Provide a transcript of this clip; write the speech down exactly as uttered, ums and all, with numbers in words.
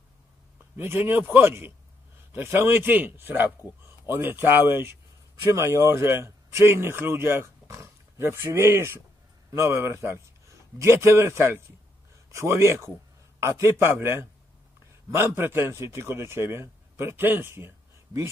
Mnie to nie obchodzi. Tak samo i ty, Srabku, obiecałeś przy majorze, przy innych ludziach, że przywieziesz nowe wersalki. Gdzie te wersalki? Człowieku, a ty, Pawle, mam pretensje tylko do ciebie, pretensje.